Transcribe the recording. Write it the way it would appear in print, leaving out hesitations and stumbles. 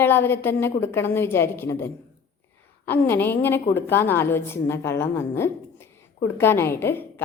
അയാൾ അവരെ തന്നെ കൊടുക്കണം എന്ന് വിചാരിക്കുന്നത്. അങ്ങനെ എങ്ങനെ കൊടുക്കാമെന്ന് ആലോചിച്ചിരുന്ന കള്ളൻ വന്ന് കൊടുക്കാനായിട്ട്.